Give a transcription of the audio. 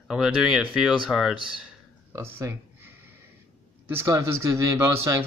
And when they're doing it, it feels hard. That's the thing. This kind of physical bone strength.